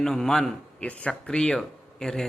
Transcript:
મન એ સક્રિય એ.